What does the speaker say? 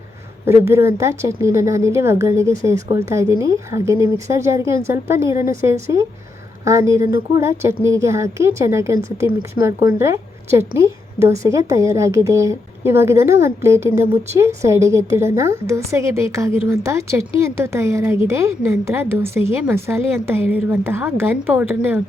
ರುಬ್ಬಿರುವಂಥ ಚಟ್ನಿನ ನಾನಿಲ್ಲಿ ಒಗ್ಗರಣೆಗೆ ಸೇರಿಸ್ಕೊಳ್ತಾ ಇದ್ದೀನಿ. ಹಾಗೆಯೇ ಮಿಕ್ಸರ್ ಜಾರ್ಗೆ ಒಂದು ಸ್ವಲ್ಪ ನೀರನ್ನು ಸೇರಿಸಿ ಆ ನೀರನ್ನು ಕೂಡ ಚಟ್ನಿಗೆ ಹಾಕಿ ಚೆನ್ನಾಗಿ ಒಂದು ಸತಿ ಮಿಕ್ಸ್ ಮಾಡಿಕೊಂಡ್ರೆ ಚಟ್ನಿ ದೋಸೆಗೆ ತಯಾರಾಗಿದೆ. ಇವಾಗ ಇದನ್ನು ಒಂದು ಪ್ಲೇಟಿಂದ ಮುಚ್ಚಿ ಸೈಡಿಗೆ ಎತ್ತಿಡೋಣ. ದೋಸೆಗೆ ಬೇಕಾಗಿರುವಂತಹ ಚಟ್ನಿ ಅಂತೂ ತಯಾರಾಗಿದೆ. ನಂತರ ದೋಸೆಗೆ ಮಸಾಲೆ ಅಂತ ಹೇಳಿರುವಂತಹ ಗನ್ ಪೌಡರ್ನ.